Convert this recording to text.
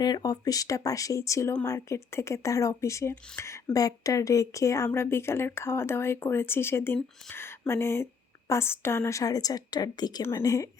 অফিসটা পাশেই ছিল, মার্কেট থেকে তার অফিসে ব্যাগটা রেখে আমরা বিকালের খাওয়া দাওয়াই করেছি সেদিন, মানে 5টা না 4:30টার দিকে, মানে।